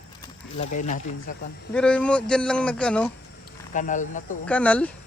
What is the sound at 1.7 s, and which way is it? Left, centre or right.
Speech, centre.